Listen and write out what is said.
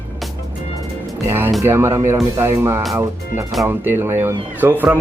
Yan, kaya marami-rami tayong ma-out na crown tail ngayon. So from